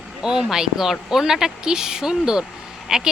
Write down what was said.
ও মাই god, ওড়নাটা কি সুন্দর। একে।